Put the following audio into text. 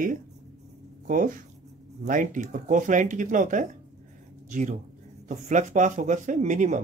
कोस 90, और कोस 90 कितना होता है? 0। तो फ्लक्स पास होगा इससे मिनिमम।